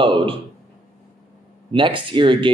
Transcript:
Load. Next irrigation.